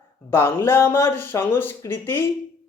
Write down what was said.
বাংলা আমার সংস্কৃতি।